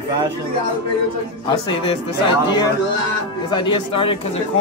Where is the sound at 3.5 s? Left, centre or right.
Centre.